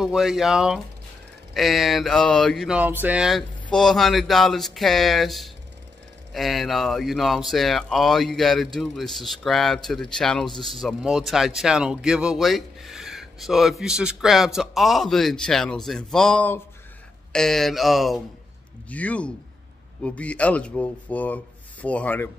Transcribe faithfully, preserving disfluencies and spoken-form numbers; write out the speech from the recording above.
Giveaway, y'all. And uh, you know what I'm saying? four hundred dollars cash. And uh, you know what I'm saying? All you gotta do is subscribe to the channels. This is a multi-channel giveaway. So if you subscribe to all the channels involved, and um, you will be eligible for four hundred.